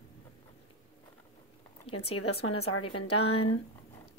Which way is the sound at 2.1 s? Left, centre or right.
Left.